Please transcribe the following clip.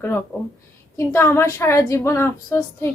রকম। কিন্তু আমার সারা জীবন আফসোস থেকে।